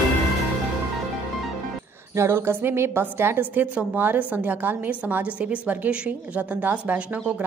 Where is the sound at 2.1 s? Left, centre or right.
Right.